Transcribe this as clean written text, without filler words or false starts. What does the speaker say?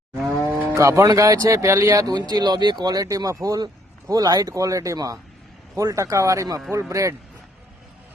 ગાભણ ગાય છે, પહેલી હાથ, ઊંચી લોબી ક્વોલિટીમાં, ફૂલ ફૂલ હાઇટ ક્વોલિટીમાં, ફૂલ ટકાવારીમાં, ફૂલ બ્રેડ.